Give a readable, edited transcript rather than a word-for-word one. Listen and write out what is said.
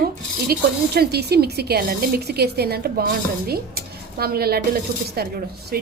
ఇది కొంచెం తీసి మిక్సీకి వేయాలండి. మిక్సీకి వేస్తే ఏంటంటే బాగుంటుంది. మామూలుగా లడ్డూలో చూపిస్తారు చూడు, స్వీట్.